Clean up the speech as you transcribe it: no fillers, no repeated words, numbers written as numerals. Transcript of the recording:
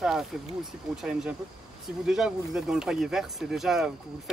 Ça, c'est vous aussi pour vous challenger un peu. Si vous déjà vous êtes dans le palier vert, c'est déjà que vous le faites.